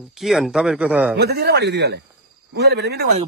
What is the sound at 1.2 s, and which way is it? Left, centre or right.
Speech, right.